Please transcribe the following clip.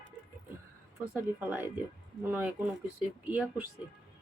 পচাটি ফালাই দিও, মনে হয় কোনো কিছু ইয়া করছে।